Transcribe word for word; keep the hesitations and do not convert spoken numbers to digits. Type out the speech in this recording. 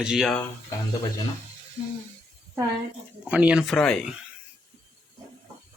भजिया, कांदा भजिया ना, onion fry.